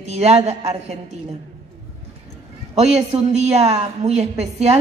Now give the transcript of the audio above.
Identidad argentina. Hoy es un día muy especial.